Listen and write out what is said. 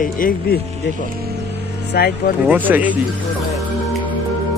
एक भी देखो साइड पर भी देखो, एक बहुत सेक्सी। भी पौधा है।